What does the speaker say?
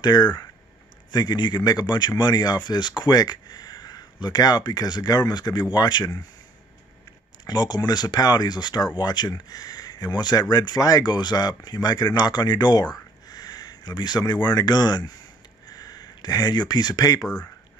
There thinking you can make a bunch of money off this quick, look out, because the government's going to be watching. Local municipalities will start watching, and once that red flag goes up, you might get a knock on your door. It'll be somebody wearing a gun to hand you a piece of paper.